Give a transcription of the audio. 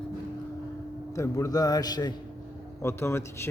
Tabi burada her şey otomatik.